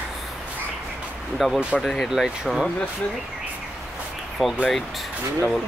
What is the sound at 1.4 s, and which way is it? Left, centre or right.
Speech, centre.